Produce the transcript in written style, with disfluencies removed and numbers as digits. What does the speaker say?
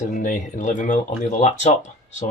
In the living room on the other laptop. So